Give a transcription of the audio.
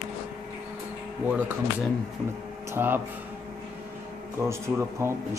Water comes in from the top, goes through the pump and